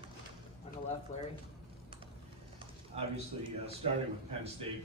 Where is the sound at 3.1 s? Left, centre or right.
Centre.